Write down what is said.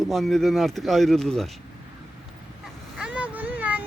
Anneden artık ayrıldılar. Ama bunun